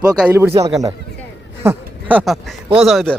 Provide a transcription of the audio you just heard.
ഇപ്പോൾ കയ്യിൽ പിടിച്ച് നടക്കണ്ടേ? പോകുന്ന സമയത്ത്.